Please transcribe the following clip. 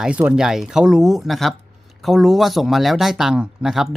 ายส่วนใหญ่เขารู้นะครับเขารู้ว่าส่งมาแล้วได้ตังค์นะครับ